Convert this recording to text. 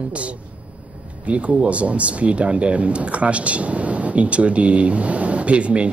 Vehicle was on speed and crashed into the pavement.